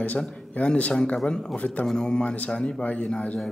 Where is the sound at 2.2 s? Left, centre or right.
Left.